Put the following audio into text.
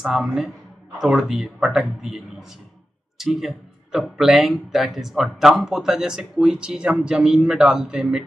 सामने तोड़ दिए, पटक दिए नीचे, ठीक है। तो Planck that is, और डंप होता है जैसे कोई चीज हम जमीन में डालते हैं,